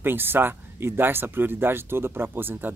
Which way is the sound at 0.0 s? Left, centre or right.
Right.